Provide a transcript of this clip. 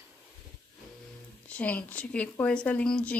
Gente, que coisa lindinha.